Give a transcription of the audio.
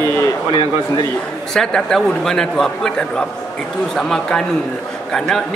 Wali Nanggroe sendiri. Saya tak tahu di mana tu apa, tak tahu apa. Itu sama kanun. Karena